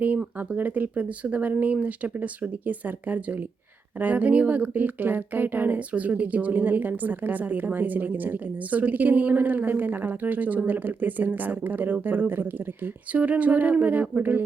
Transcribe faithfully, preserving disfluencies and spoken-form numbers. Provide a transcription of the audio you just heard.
അപകടത്തിൽ പ്രതിശ്രുത വരനെയും നഷ്ടപ്പെട്ട ശ്രുതിക്ക് സർക്കാർ ജോലി. റവന്യൂ വകുപ്പിൽ ക്ലർക്കായിട്ടാണ് ശ്രുതിക്ക് ജോലി നൽകാൻ സർക്കാർ തീരുമാനിച്ചിരിക്കുന്നത്. ശ്രുതിക്ക് നിയമനം നൽകാൻ കളക്ടറെ ചുമതലപ്പെടുത്തി സർക്കാർ ഉത്തരവ് പുറത്തിറക്കി. ചൂരൽമല ഉരുൾപൊട്ടലിൽ.